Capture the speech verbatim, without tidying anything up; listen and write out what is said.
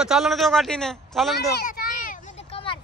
चालन दो गाड़ी ने, चालन दो।